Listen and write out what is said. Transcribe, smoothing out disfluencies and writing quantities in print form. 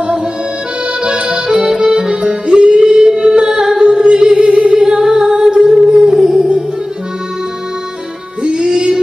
Io me vurria durmì. Io